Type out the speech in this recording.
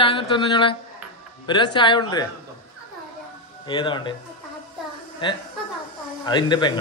ചായ നിർത്തുന്നേ ഒരു ചായ ഉണ്ട്. ഏതാ വേണ്ടേ? അതിന്റെ പെങ്ങൾ.